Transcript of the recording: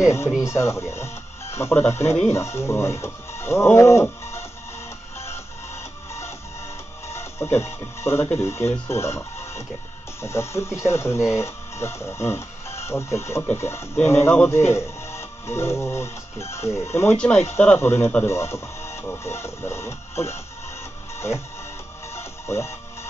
プリンスアナホリやな。まあ、これダックネでいいな。この後。おお。オッケーオッケーオッケー。それだけで受けれそうだな。オッケー。ザップってきたらトルネだったな。うん。オッケーオッケー。オッケーオッケー。で、メガゴつけメガゴをつけて。で、もう一枚来たらトルネタルバとか。ほうほうほう。なるほど。オッケー。おやおや。